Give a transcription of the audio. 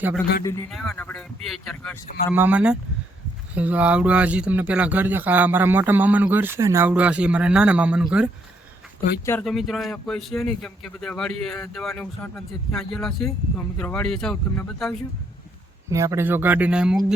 આપણે ગાડી લઈને આવ્યા ને આપણે બે ચાર ઘર છે મારા મામાને. તો આવડું આ જે તમને પેલા ઘર દેખાય, આ મારા મોટા મામાનું ઘર છે ને આવડું આ છે મારા નાના મામાનું ઘર. તો અત્યારે તો મિત્રો અહીંયા કોઈ છે નહીં, કેમ કે બધા વાડીએ દવાને એવું છાંટવાનું છે, ત્યાં ગયેલા છે. તો મિત્રો વાડીએ જાવ, તમને બતાવીશું. ને આપણે જો ગાડીને અહીં મૂકી.